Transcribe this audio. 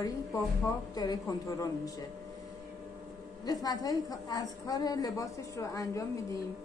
با پاک داره کنترل می‌شه. قسمت های از کار لباسش رو انجام می‌دیم.